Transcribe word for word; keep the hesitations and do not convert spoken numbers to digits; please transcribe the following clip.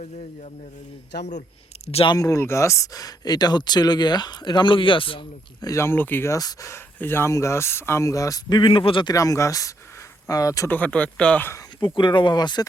আপনার জামরুল। জামরুল গাছ। এটা হচ্ছে হলো গিয়া এটা আমলকি গাছ, এই যে আমলকি গাছ, এই যে আম গাছ, আম গাছ, বিভিন্ন প্রজাতির আম গাছ। আহ, ছোটোখাটো একটা পুকুরের অভাব আছে।